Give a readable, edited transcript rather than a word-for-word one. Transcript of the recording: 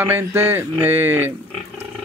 Eh,